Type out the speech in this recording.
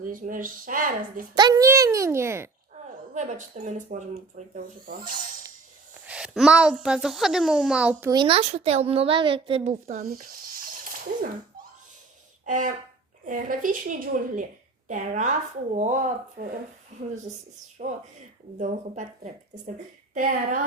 Ми ще раз десь. Та ні, ні, ні. А, вибачте, ми не зможемо пройти вже то. Мавпа, заходимо в мавпу. І нащо ти обновив, як ти був там? Не знаю. Графічні джунглі. Терафлоп. Що? Довго треба з тим. Тера.